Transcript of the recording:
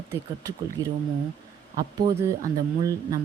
கற்றுக்கொள்கிறோமோ அப்போது அந்த முள் நம்.